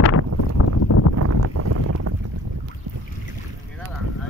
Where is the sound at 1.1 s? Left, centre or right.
Right.